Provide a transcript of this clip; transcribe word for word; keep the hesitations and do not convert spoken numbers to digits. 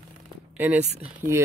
And it's, yeah.